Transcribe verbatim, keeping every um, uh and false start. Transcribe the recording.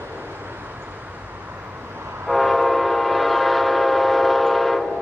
(no speech)